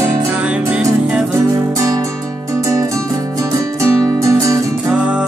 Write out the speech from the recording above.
I'm in heaven.